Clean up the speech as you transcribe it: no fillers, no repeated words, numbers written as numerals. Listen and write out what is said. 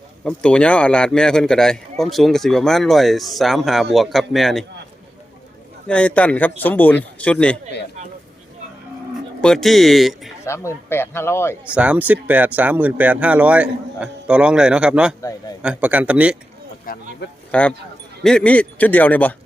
ลำตัวยาวอาลาดแม่เพิ่นก็ได้ ความสูงก็สิประมาณ135บวกครับแม่นี่ใหญ่ตั้นครับสมบูรณ์ชุดนี้ เปิดที่ 38,500 38 38,500ต่อรองได้เนาะครับเนาะ ได้ได้ อ่ะประกันตำนี้ ประกันเบิด ครับ มีชุดเดียวเนี่ยบ่